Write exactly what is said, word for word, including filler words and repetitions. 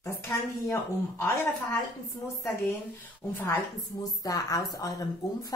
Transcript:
Das kann hier um eure Verhaltensmuster gehen, um Verhaltensmuster aus eurem Umfeld.